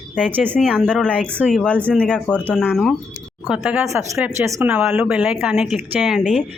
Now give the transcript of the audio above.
దయచేసి అందరూ లైక్స్ ఇవ్వాల్సిందిగా కోరుతున్నాను. కొత్తగా సబ్స్క్రైబ్ చేసుకున్న వాళ్ళు బెల్ ఐకాన్ని క్లిక్ చేయండి.